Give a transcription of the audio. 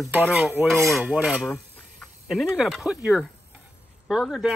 Butter or oil or whatever. And then you're going to put your burger down.